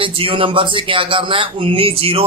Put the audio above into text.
जियो number से क्या करना है, 19 0।